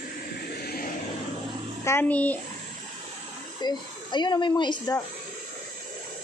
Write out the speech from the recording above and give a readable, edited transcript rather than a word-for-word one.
Kani. Eh, ayun na may mga isda.